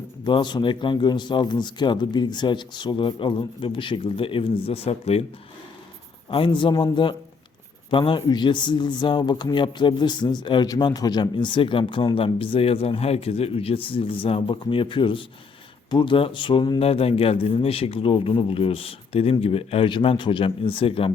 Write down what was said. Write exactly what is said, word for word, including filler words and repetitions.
Daha sonra ekran görüntüsü aldığınız kağıdı bilgisayar çıktısı olarak alın ve bu şekilde evinizde saklayın. Aynı zamanda bana ücretsiz yıldızname bakımı yaptırabilirsiniz. Ercüment Hocam Instagram kanalından bize yazan herkese ücretsiz yıldızname bakımı yapıyoruz. Burada sorunun nereden geldiğini, ne şekilde olduğunu buluyoruz. Dediğim gibi Ercüment Hocam Instagram